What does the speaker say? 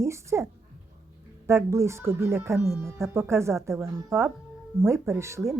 Місце так близько біля каміну та показати вам паб, ми перейшли.